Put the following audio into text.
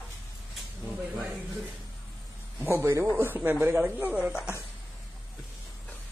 Mobile memory card നോക്കട്ടാ.